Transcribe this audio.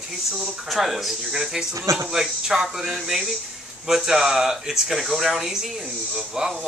Taste a little caramel in it. You're going to taste a little like chocolate in it maybe, but it's going to go down easy and blah, blah, blah.